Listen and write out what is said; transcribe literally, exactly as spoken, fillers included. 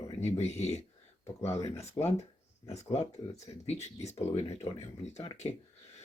Ніби її поклали на склад. На склад це дві чи дві з половиною тони гуманітарки.